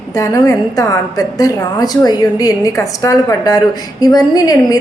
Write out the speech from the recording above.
ధనం ఎంత పెద్ద రాజు అయ్యుండి ఎన్ని కష్టాలు పడ్డారు, ఇవన్నీ నేను మీ